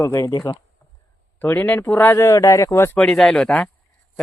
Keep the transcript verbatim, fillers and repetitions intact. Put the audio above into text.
हो गई देखो. थोडी नाही, पुराज डायरेक्ट वस पडी जायला होता.